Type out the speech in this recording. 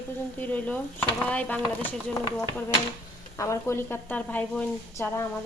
পর্যন্তই রইল। সবাই বাংলাদেশের জন্য দোয়া করবেন। আমার কলিকাতার ভাই বোন যারা আমাদের।